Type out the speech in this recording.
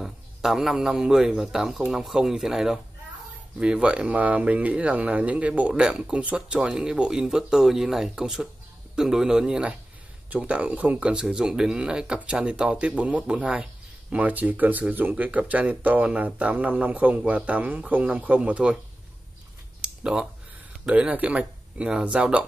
8550 và 8050 như thế này đâu. Vì vậy mà mình nghĩ rằng là những cái bộ đệm công suất cho những cái bộ inverter như thế này, công suất tương đối lớn như thế này, chúng ta cũng không cần sử dụng đến cặp transistor tiếp 4142 mà chỉ cần sử dụng cái cặp transistor là 8550 và 8050 mà thôi. Đó, đấy là cái mạch dao động.